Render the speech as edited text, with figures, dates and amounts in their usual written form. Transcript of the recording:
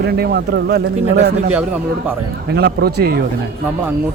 ഉണ്ടെങ്കിൽ മാത്രമേ ഉള്ളൂ, അല്ലെങ്കിൽ നിങ്ങൾ പിന്നെ ഡെഫിനറ്റ്ലി അവർ നമ്മളോട് പറയണം. നിങ്ങൾ അപ്രോച്ച് ചെയ്യുമോ അതിനെ? നമ്മൾ അങ്ങോട്ട്.